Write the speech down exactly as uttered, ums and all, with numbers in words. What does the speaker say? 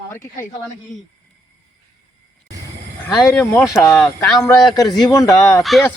আমার কি খাই ফেলা নাকি? হায় রে মশা, কামড়ায় একের জীবনটা তেজ।